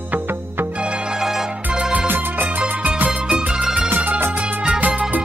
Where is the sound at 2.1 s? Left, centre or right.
Right.